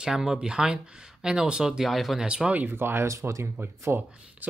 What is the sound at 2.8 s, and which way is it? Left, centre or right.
Speech, right.